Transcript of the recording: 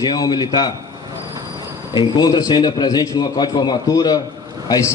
Militar. Encontra-se ainda presente no local de formatura as